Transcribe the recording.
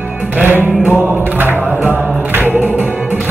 행복하라고.